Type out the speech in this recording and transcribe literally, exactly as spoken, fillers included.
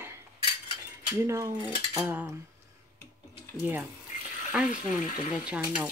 You know, um, yeah. I just wanted to let y'all know.